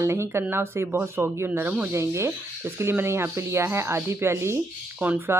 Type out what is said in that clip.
नहीं करना, उससे बहुत सौगी और नरम हो जाएंगे। तो इसके लिए मैंने यहाँ पे लिया है आधी प्याली कॉर्नफ्लोर।